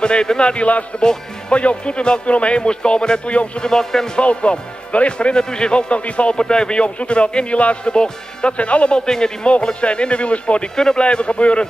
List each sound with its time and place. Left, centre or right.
0.0 s speech: left
2.3 s music: left
2.6 s speech: left
3.3 s music: left
3.6 s speech: centre
4.2 s speech: left
5.3 s speech: left
6.4 s speech: left
8.5 s speech: left
9.0 s speech: left
9.8 s speech: left